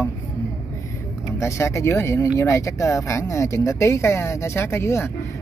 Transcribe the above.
Còn cá sát cá dứa thì như này chắc khoảng chừng cả ký cái sát cá dứa à.